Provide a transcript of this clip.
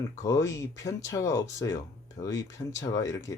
거의 편차가 없어요. 거의 편차가 이렇게.